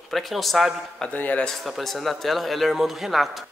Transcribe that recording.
Pra quem não sabe, a Daniela, essa que tá aparecendo na tela, ela é irmã do Renato.